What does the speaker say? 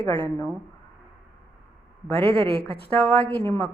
ಗಳನ್ನು ಬರೆದರೆ ಖಚಿತವಾಗಿ ನಿಮ್ಮ.